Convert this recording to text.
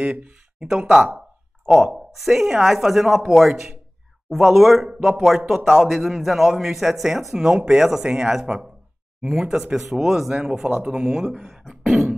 Então tá, ó, R$ 100 fazendo um aporte. O valor do aporte total desde 2019, 1.700, não pesa R$ 100 para muitas pessoas, né? Não vou falar todo mundo.